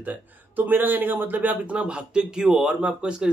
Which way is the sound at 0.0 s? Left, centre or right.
Right.